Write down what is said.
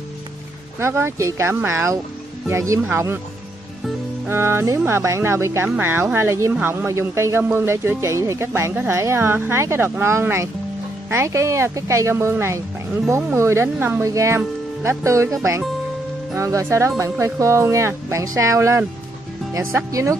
Nó có trị cảm mạo và viêm họng. Nếu mà bạn nào bị cảm mạo hay là viêm họng mà dùng cây rau mương để chữa trị thì các bạn có thể hái cái đọt non này, hái cái cây rau mương này khoảng 40 đến 50 gram lá tươi các bạn. Rồi sau đó các bạn phơi khô nha, bạn sao lên và sắc với nước.